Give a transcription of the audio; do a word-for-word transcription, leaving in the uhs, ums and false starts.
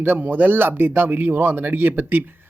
முதல் அப்டேட் தான் வெளியே வரும் அந்த நடிகையை பற்றி.